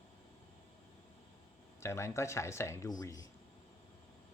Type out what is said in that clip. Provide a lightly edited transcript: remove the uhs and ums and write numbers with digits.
จากนั้นก็ฉายแสง UV